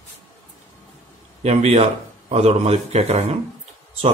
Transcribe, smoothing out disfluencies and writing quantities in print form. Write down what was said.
MVR அதோட மதிப்பு கேட்குறாங்க. ஸோ.